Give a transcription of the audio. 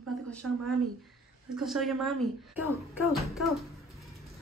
About to go show mommy. Let's go show your mommy. Go, go, go.